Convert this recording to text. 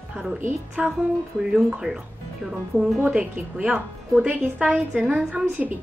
바로 이 차홍 볼륨 컬러. 이런 봉고데기고요. 고데기 사이즈는 32.